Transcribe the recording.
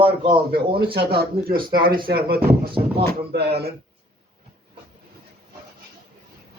Var qaldı. 13 ədədini göstəririk, zəhmət olmasa baxın, bəyənin.